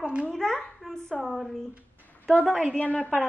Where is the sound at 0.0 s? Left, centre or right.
Right.